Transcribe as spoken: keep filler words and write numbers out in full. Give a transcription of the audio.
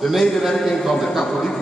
De medewerking van de katholieke.